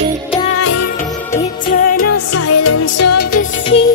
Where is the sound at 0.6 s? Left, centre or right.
Left.